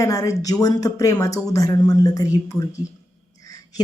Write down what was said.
येणारं जिवंत प्रेमाचं उदाहरण म्हणलं तर ही पोरगी. ही.